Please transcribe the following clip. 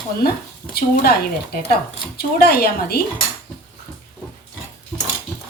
ഒന്ന് ചൂടായി വരട്ടെ കേട്ടോ. ചൂടായാൽ മതി.